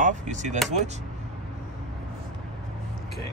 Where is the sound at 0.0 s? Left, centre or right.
Right.